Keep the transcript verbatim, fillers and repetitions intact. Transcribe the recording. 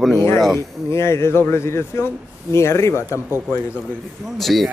Por ningún lado. Ni hai, ni hai de doble dirección, ni arriba tampouco hai de doble dirección. Sí.